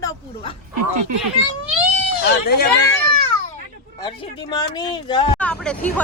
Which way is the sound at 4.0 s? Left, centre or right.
Centre.